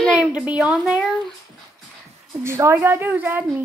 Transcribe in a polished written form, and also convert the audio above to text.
Name to be on there. Just all you gotta do is add me.